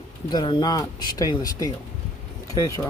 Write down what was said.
that are not stainless steel. Okay, so